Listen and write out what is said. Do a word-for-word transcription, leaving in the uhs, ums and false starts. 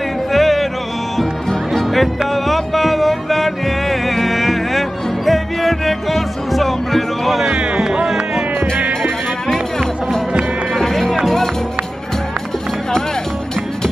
Sincero, estaba pa' don Daniel, que viene con su sombrero.